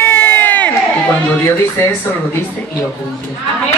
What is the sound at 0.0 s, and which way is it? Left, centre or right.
Crowd, left.